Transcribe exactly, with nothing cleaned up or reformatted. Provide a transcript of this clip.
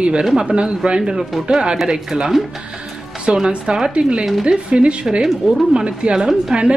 வரும். அப்போ நாங்கள் கிரைண்டரில் போட்டு அரைக்கலாம். ஸோ நான் ஸ்டார்டிங்லேருந்து ஃபினிஷ் வரையும் ஒரு மணித்தியாலம் பேனல்.